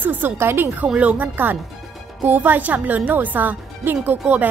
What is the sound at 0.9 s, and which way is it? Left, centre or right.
A woman's voice, right.